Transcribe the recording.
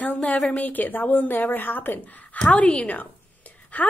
They'll never make it. That will never happen. How do you know? How